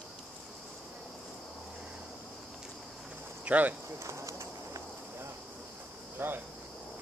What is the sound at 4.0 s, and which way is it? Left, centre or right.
Speech, right.